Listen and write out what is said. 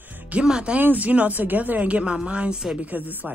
Get my things, you know, together and get my mindset, because it's like,